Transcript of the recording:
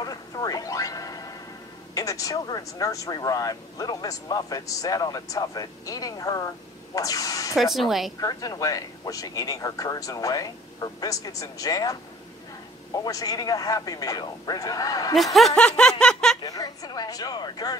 To 3. In the children's nursery rhyme, Little Miss Muffet sat on a tuffet eating her what? Curds and whey. Curds and whey. Was she eating her curds and whey, her biscuits and jam, or was she eating a Happy Meal? Bridget. Curds and whey. Sure, curds.